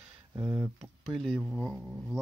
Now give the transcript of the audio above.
Пыли.